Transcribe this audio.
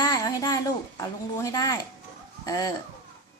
เอาให้ได้ลูก เอาลงรูให้ได้ เออ